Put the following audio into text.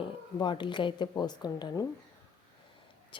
బాటిల్కి అయితే పోసుకుంటాను.